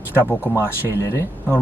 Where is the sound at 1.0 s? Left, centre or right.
Left.